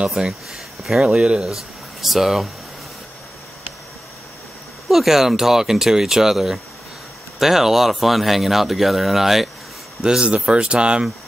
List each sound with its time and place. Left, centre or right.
0.0 s speech: centre
0.3 s a sound: centre
1.0 s speech: centre
1.5 s speech: centre
4.8 s speech: centre
10.0 s speech: centre